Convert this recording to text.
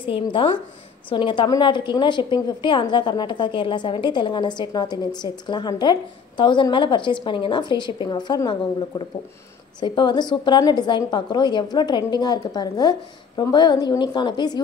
Same தான். So நீங்கள் தமிழ்நாடு இருக்கீங்கன்னா shipping 50, Andhra, Karnataka, Kerala 70, Telangana state, north Indian ஸ்டேட்ஸ்க்குலாம் 100. 1000 மேலே பர்ச்சேஸ் பண்ணிங்கன்னா free shipping offer நாங்கள் உங்களுக்கு கொடுப்போம். ஸோ இப்போ வந்து சூப்பரான டிசைன் பார்க்குறோம். இது எவ்வளோ ட்ரெண்டிங்காக இருக்குது பாருங்கள். ரொம்பவே வந்து யூனிக்கான பீஸ்.